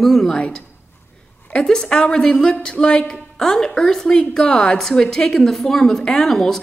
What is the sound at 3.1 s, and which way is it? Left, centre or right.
A woman's voice, centre.